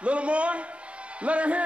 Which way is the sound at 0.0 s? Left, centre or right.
Right.